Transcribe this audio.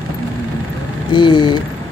ಈ.